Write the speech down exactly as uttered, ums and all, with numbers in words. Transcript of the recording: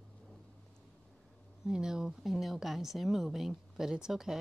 I know, I know, guys, they're moving, but it's okay.